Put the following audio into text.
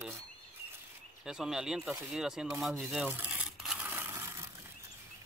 Eso me alienta a seguir haciendo más videos.